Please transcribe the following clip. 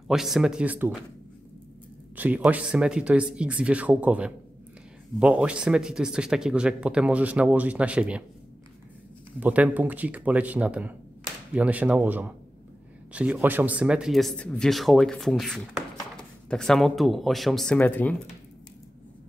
Oś symetrii jest tu. Czyli oś symetrii to jest x wierzchołkowy. Bo oś symetrii to jest coś takiego, że jak potem możesz nałożyć na siebie. Bo ten punkcik poleci na ten. I one się nałożą. Czyli osią symetrii jest wierzchołek funkcji. Tak samo tu osią symetrii.